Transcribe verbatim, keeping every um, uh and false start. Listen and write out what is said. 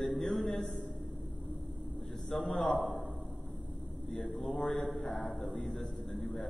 The newness, which is somewhat awkward, be a glorious path that leads us to the new heaven.